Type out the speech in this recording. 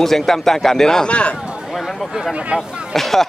งเสียงต่ำต่างกันเด้เนาะ มา โอ้ย มันบ่คือกันหรอกครับ